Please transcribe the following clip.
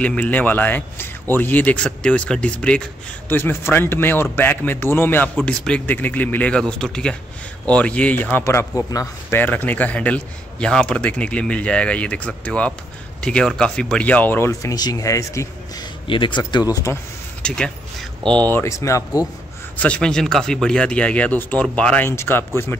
लिए मिलने वाला है। और ये देख सकते हो इसका डिस्क ब्रेक, तो इसमें फ्रंट में और बैक में दोनों में आपको डिस्क ब्रेक देखने के लिए मिलेगा दोस्तों, ठीक है। और ये यहाँ पर आपको अपना पैर रखने का हैंडल यहाँ पर देखने के लिए मिल जाएगा, ये देख सकते हो आप, ठीक है। और काफ़ी बढ़िया ओवरऑल फिनिशिंग है इसकी, ये देख सकते हो दोस्तों, ठीक है। और इसमें आपको सस्पेंशन काफ़ी बढ़िया दिया गया है दोस्तों, और 12 इंच का आपको इसमें।